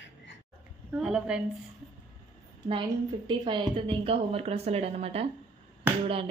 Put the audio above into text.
Hello friends, 9:55 అవుతుంది, ఇంకా homework రాస్తలేడు అనమాట. చూడండి.